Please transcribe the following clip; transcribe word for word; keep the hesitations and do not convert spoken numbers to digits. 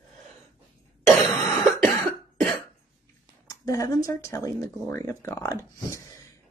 The heavens are telling the glory of God,